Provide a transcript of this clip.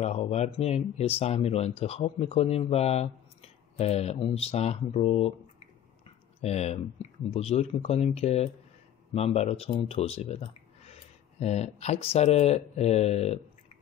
رهاورد میایم یه سهمی رو انتخاب می‌کنیم و اون سهم رو بزرگ می‌کنیم که من براتون توضیح بدم. اکثر.